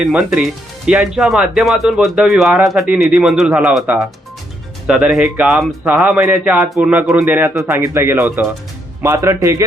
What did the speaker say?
मंत्री यांच्या माध्यमातून बौद्ध विहारासाठी निधी मंजूर झाला होता. सदर हे काम 6 महिन्याच्या आत पूर्ण करून देण्याचं सांगितलं गेलं होतं. मात्र ठेके.